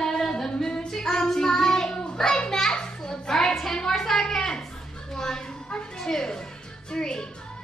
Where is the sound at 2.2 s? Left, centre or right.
Centre.